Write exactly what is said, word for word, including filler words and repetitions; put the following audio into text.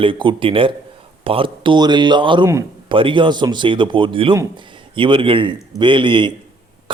கூட்டினர். பார்த்தோரெல்லாரும் பரிகாசம் செய்த போதிலும் இவர்கள் வேலையை.